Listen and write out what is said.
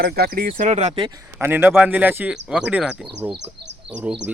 कारण काकडी ही सरळ राहते आणि न बांधलेली अशी वाकडी राहते. रोग बी.